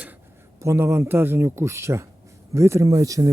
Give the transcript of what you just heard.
По навантаженню куща. Витримає чи не.